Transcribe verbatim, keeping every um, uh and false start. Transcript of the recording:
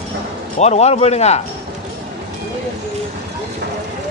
ஓரம் ஓரம் போயிடுங்க.